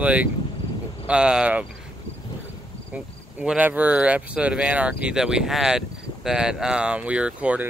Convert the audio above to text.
Like, whatever episode of Anarchy that we had that we recorded.